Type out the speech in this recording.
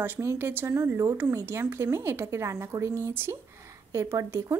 10 মিনিটের জন্য low to medium ফ্লেমে এটাকে রান্না করে নিয়েছি। এরপর দেখুন।